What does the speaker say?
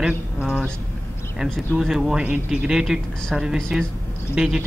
MCQs है वो है integrated services digital.